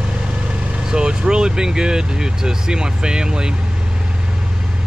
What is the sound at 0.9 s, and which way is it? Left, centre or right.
Speech, centre.